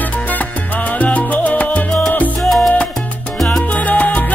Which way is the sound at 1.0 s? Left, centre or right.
Left.